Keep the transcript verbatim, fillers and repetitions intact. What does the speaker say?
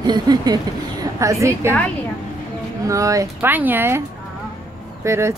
Así que Italia. No, España, ¿eh? Pero